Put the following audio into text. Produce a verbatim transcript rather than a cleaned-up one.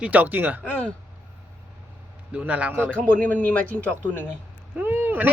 จิ้งจอกจริงเหรอ เออ ดูน่ารักมากเลย ข้างบนนี่มันมีมาจิ้งจอกตัวหนึ่งไง อืมอันนี้